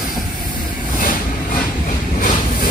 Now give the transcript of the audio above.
(no speech)